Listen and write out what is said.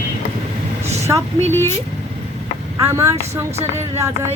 সব মিলিয়ে আমার সংসারের রাজা।